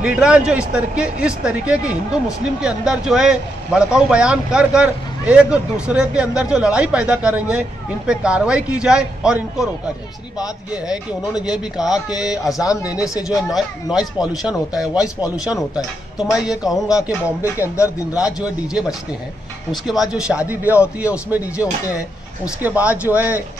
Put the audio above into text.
लीडरान जो इस तरीके की हिंदू मुस्लिम के अंदर जो है भड़काऊ बयान कर कर एक दूसरे के अंदर जो लड़ाई पैदा कर रही हैं, इन पे कार्रवाई की जाए और इनको रोका जाए। दूसरी बात यह है कि उन्होंने ये भी कहा कि अजान देने से जो है नॉइज़ पॉल्यूशन होता है, वॉइस पॉल्यूशन होता है। तो मैं ये कहूँगा कि बॉम्बे के अंदर दिन रात जो है डीजे बजते हैं, उसके बाद जो शादी ब्याह होती है उसमें डीजे होते हैं, उसके बाद जो है।